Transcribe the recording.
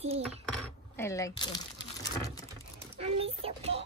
I like it. Mommy, it's okay.